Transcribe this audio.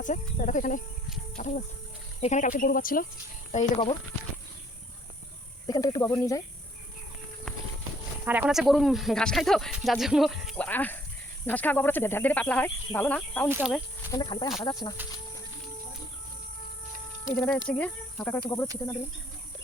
আছে। তাই দেখো এখানে কাঁঠাল গাছ, এখানে কালকে গরু বাচ্ছিল, তাই এই যে গোবর, এখান থেকে একটু গোবর নিয়ে যায়। আর এখন আছে গরু ঘাস খাই তো, যার জন্য ঘাস খাওয়া গোবর হচ্ছে ধার ধারে পাতলা হয়, ভালো না, তাও নিতে হবে। এখানে খালি পায়ে হাঁটা যাচ্ছে না। এই জায়গাটা হচ্ছে গিয়ে হালকা করে একটু গোবর ছিটে না দিলে।